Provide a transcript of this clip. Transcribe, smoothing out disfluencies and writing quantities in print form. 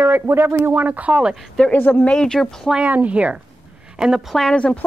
Whatever you want to call it. There is a major plan here, and the plan is in place.